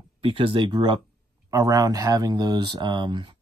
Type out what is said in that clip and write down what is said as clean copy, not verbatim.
because they grew up around having those